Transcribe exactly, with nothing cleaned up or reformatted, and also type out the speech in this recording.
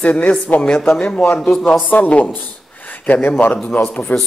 Nesse momento a memória dos nossos alunos, que é a memória dos nossos professores.